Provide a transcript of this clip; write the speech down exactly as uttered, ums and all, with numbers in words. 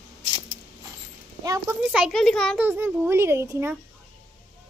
मैं आपको अपनी साइकिल दिखाना तो उस दिन भूल ही गई थी ना।